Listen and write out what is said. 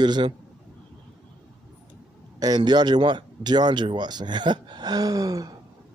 Good as him. And DeAndre Watson.